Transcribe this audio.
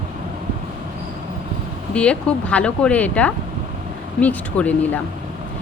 দিয়ে খুব ভালো করে এটা মিক্সড করে নিলাম।